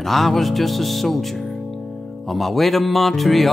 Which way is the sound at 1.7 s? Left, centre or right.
Centre.